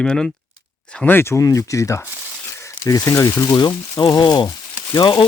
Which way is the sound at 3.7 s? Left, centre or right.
Left.